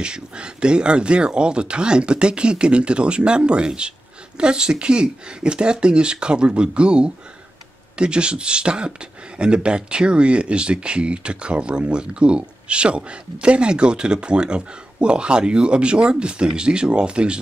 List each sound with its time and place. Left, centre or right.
0.0 s speech: centre